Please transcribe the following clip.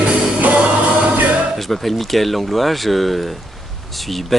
Je m'appelle Michael Langlois, je suis